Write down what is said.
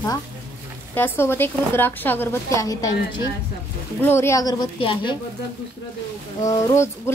हा, त्यासोबत एक रुद्राक्ष अगरबत्ती आहे त्यांची, ग्लोरी अगरबत्ती आहे, रोज.